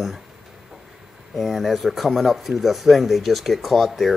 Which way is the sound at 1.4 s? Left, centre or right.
Centre.